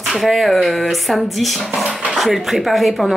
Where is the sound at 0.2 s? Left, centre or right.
Centre.